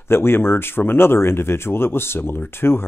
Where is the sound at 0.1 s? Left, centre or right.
Left.